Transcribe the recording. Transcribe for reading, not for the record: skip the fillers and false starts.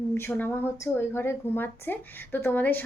সোনামা হচ্ছে ওই ঘরে ঘুমাচ্ছে। তো তোমাদের।